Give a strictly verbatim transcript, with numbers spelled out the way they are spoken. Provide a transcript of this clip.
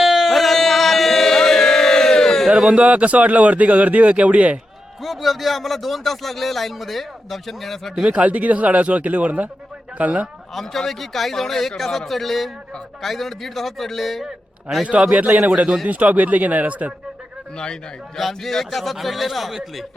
तर बंधू, कसं वाटलं वरती? गर्दी केवढी आहे? खूप गर्दी आहे. आम्हाला दोन तास लागले लाईन मध्ये दर्शन घेण्यासाठी. तुम्ही खालती किती वाजता चढायला सुरुवात केली वरनं खालना? आमच्यापैकी काही जण एक तासात चढले, काही जण दीड तासात चढले. आणि स्टॉप घेतला की नाही कुठे? दोन तीन स्टॉप घेतले की नाही रस्त्यात? नाही नाही. ज्यांचे एक तासात चढले ना.